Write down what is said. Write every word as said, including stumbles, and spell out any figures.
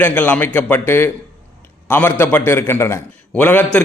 அமைக்கப்பட்டு அமர்த்தப்பட்டு இருக்கின்றன. உலகத்திற்கு.